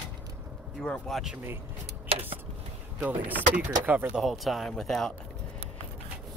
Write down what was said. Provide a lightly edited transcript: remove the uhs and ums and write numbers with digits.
You weren't watching me just building a speaker cover the whole time without.